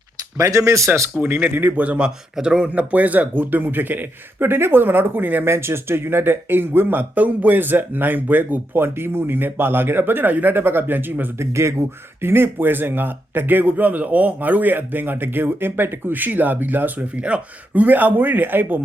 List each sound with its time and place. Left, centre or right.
0.3 s speech: right
1.2 s a man's voice: right
2.6 s a man's voice: right
11.3 s a man's voice: right